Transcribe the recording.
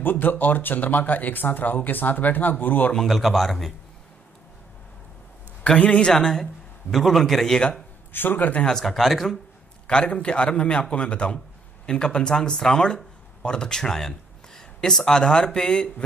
बुध और चंद्रमा का एक साथ राहु के साथ बैठना, गुरु और मंगल का 12वें। कहीं नहीं जाना है, बिल्कुल बन के रहिएगा। शुरू करते हैं आज का कार्यक्रम। कार्यक्रम के आरंभ में आपको मैं बताऊं, इनका पंचांग श्रावण और दक्षिणायन, इस आधार पे।